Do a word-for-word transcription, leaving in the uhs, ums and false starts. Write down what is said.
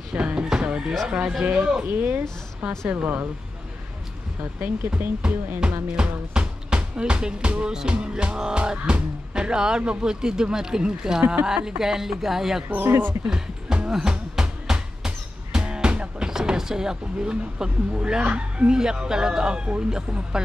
So this project is possible. So thank you, thank you, and Mami Rose. Ay, thank you sa inyong lahat. Aral, mabuti dumating ka. Ligayang-ligaya ko. Ay, naku, saya-saya ko. Biro mo pag umulan, umiyak talaga ako. Hindi ako mapala.